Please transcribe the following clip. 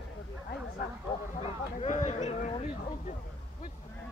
Ajde, sad.